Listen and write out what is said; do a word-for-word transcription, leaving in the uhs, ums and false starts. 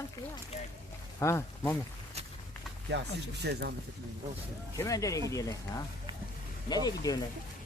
Ha, Mami. Ya siz bir şey zahmet etmeyin. Olsun. Kime nereye gidiyorlar ha? Nereye gidiyorlar?